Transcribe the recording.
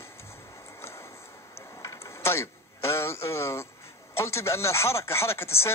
طيب، قلت بأن الحركة، حركة السير.